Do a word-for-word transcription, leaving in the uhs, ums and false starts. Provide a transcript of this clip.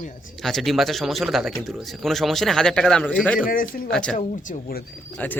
আচ্ছা, ডিম বাচ্চার সমস্যা হলে দাদা কিন্তু রয়েছে, কোনো সমস্যা নেই। হাজার টাকা দাম রেখেছো, তাই তো? আচ্ছা। উড়ছে উপরে। আচ্ছা।